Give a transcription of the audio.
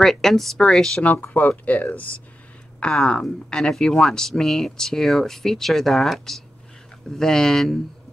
Inspirational quote is. And if you want me to feature that, then